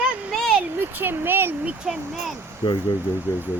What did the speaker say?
Mükemmel, mükemmel, mükemmel. Gör, gör, gör, gör, gör.